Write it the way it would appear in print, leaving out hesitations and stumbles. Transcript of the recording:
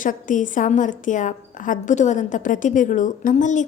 ಶಕ್ತಿ, ಸಾಮರ್ಥ್ಯ, ಅದ್ಭುತವಾದಂಥ ಪ್ರತಿಭೆಗಳು ನಮ್ಮಲ್ಲಿ.